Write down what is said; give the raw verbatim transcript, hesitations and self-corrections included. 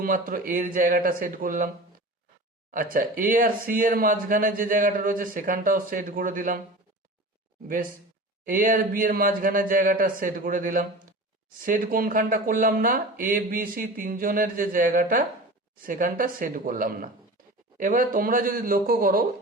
শুধুমাত্র এর জায়গাটা সেট করলাম। আচ্ছা, এ আর সি এর মাঝখানে যে জায়গাটা রয়েছে সেখানটাও সেট করে দিলাম। বেশ, এ আর বি এর মাঝখানের জায়গাটা সেট করে দিলাম। সেট কোনখানটা করলাম না? এ, B, C তিনজনের যে জায়গাটা সেখানটা সেট করলাম না। এবারে তোমরা যদি লক্ষ্য করো।